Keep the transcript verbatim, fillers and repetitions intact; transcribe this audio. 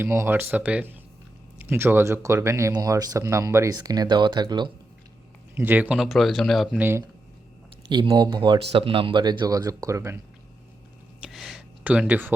Imo হোয়াটসঅ্যাপে যোগাযোগ করবেন। Imo WhatsApp number স্ক্রিনে দেওয়া থাকলো। যে কোনো প্রয়োজনে আপনি ইমো হোয়াটসঅ্যাপ নাম্বারে যোগাযোগ করবেন। টোয়েন্টি।